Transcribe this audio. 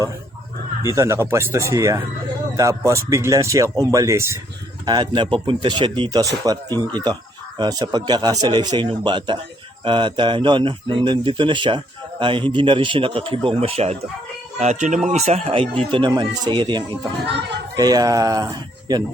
Dito nakapwesto siya. Tapos biglang siya umalis at napapunta siya dito sa parting ito, sa pagkakasalaysay ng bata. At noon, nung nandito na siya, ay hindi na rin siya nakakibong masyado. At yun namang isa ay dito naman sa area ito. Kaya yun.